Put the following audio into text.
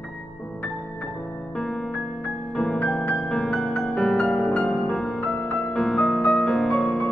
(no speech)